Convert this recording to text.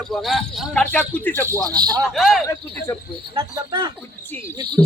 சப்புவாங்க, கடைசியா குச்சி சப்புவாங்க. குச்சி சப்பு. என்ன சப்ப? குச்சி. நீ குச்சி.